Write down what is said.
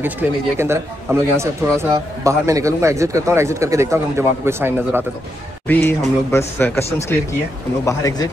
Luggage claim area के अंदर है। हम लोग यहाँ से अब थोड़ा सा बाहर में निकलूंगा, एग्जिट करता हूँ और एग्जिट करके देखता हूँ कि मुझे वहाँ पे कोई साइन नज़र आता है। तो अभी हम लोग बस कस्टम्स क्लियर किए, हम लोग बाहर एग्जिट।